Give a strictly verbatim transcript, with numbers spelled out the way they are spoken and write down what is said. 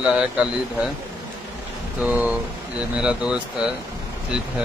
है, कल ईद है, तो ये मेरा दोस्त है, ठीक है।